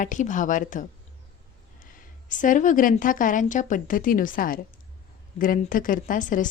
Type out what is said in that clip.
मराठी भावार्थ. सर्व ग्रंथकारांच्या पद्धतीनुसार ग्रंथकर्ता.